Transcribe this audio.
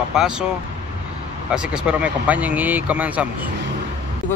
A paso. Así que espero me acompañen y comenzamos.